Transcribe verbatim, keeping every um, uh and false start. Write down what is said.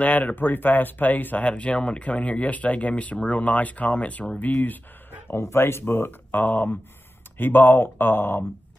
That at a pretty fast pace. I had a gentleman that come in here yesterday, gave me some real nice comments and reviews on Facebook. Um, he bought um,